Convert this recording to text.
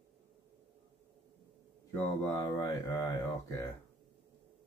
Drawbar, right, okay.